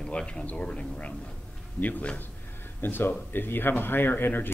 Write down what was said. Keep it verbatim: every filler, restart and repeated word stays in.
Electrons orbiting around the nucleus. And so if you have a higher energy